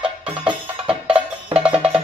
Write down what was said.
(no speech)